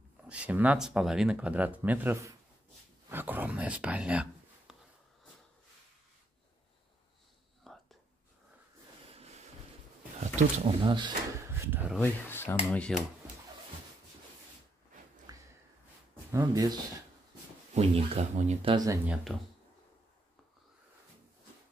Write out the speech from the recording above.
17,5 квадратных метров. Огромная спальня. Вот. А тут у нас второй санузел. Но без уника. Унитаза нету.